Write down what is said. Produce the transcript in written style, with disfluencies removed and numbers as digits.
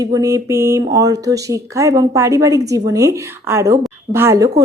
জীবনে প্রেম, অর্থ, শিক্ষা এবং পারিবারিক জীবনে আরও ভালো।